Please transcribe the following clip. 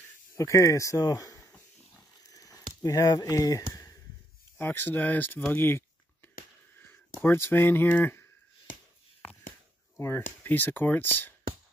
Okay, so we have a oxidized vuggy quartz vein here, or piece of quartz.